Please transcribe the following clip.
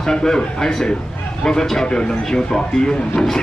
三哥，歹势，我阁敲著两箱大支的。